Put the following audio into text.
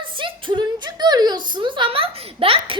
Siz turuncu görüyorsunuz ama ben